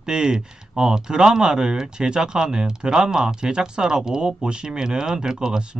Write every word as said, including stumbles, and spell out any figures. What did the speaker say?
때 어, 드라마를 제작하는 드라마 제작사라고 보시면 될 것 같습니다.